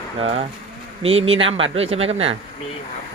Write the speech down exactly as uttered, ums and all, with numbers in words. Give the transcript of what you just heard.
เหรอ มีมีนามบัตรด้วยใช่ไหมครับเนี่ย มีครับ